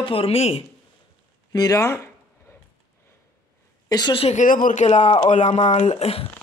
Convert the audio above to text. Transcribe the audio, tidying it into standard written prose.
Por mí. Mira. Eso se quedó porque la o la mal.